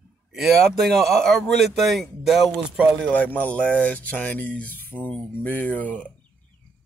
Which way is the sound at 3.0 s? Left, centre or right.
Centre.